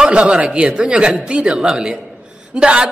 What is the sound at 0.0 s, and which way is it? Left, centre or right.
A man's voice, centre.